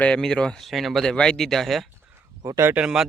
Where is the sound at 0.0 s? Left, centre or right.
Centre.